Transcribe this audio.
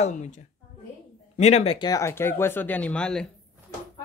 Mucha. Miren, ve, aquí hay huesos de animales.